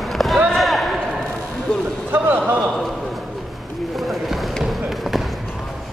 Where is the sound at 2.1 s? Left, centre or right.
Right.